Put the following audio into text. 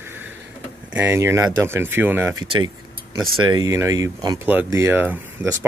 And you're not dumping fuel now. If you take, let's say, you know, you unplug the spark.